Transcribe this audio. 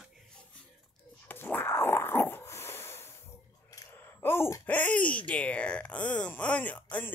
Oh, hey there. I'm